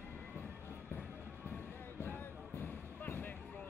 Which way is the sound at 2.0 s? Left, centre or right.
Left.